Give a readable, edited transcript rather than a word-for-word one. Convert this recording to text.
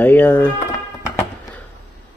Để.